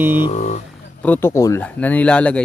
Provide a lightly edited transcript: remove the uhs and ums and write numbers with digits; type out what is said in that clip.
Protocol na nilalagay.